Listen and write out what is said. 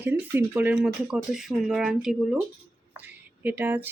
দেখেন সিম্পলের মধ্যে কত সুন্দর আংটিগুলো। এটা।